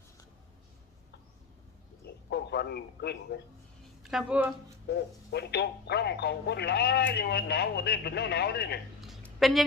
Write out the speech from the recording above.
ความฝันขึ้นเลย ค่ะปู่ โอ้ฝนตกค่ำเขาคนหลายยังว่าหนาวได้เป็นหนาวหนาวได้เนี่ย เป็นยัง